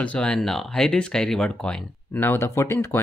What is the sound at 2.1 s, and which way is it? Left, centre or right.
Speech, left.